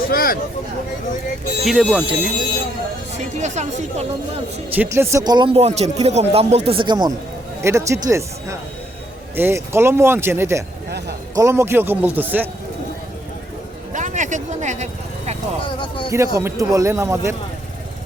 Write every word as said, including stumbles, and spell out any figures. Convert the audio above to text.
কি লেবু আনছেন? সিটলেস আনছি, কলম্বো আনছি। ছিটলেসে কলম্বো আনছেন, কিরকম দাম বলতেছে কেমন? এটা চিটলেস এ কলম্বো আনছেন, এটা কলম্বো কিরকম বলতেছে? দাম এক একজন এক এক টাকা। কিরকম একটু বললেন আমাদের।